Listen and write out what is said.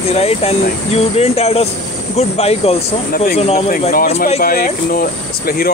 Right, and you didn't add a good bike also. Nothing, it was a normal bike. Normal bike, no Hero.